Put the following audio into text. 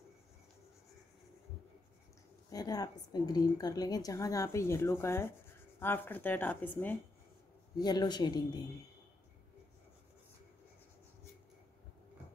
पहले आप इसमें ग्रीन कर लेंगे जहाँ जहाँ पे येलो का है, आफ्टर that आप इसमें येलो शेडिंग देंगे।